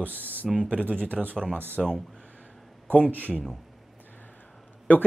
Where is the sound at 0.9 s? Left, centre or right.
Left.